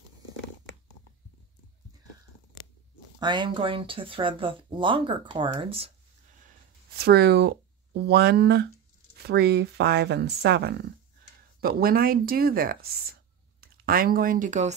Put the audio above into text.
I am going to thread the longer cords through 1, 3, 5, and 7. But when I do this, I'm going to go